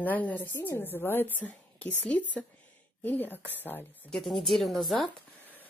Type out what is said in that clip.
Растение называется кислица или оксалис. Где-то неделю назад